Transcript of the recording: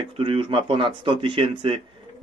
Który już ma ponad 100 tysięcy.